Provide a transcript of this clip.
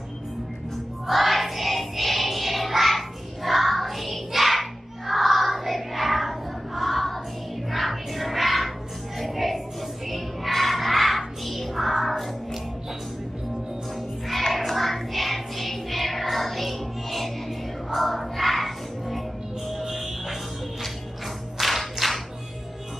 Voices singing, let's be jolly, deck the halls with boughs of holly, rocking around the Christmas tree, have a happy holiday. Everyone's dancing merrily in the new old-fashioned way.